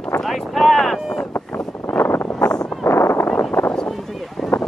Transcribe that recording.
Nice pass. Someone took it.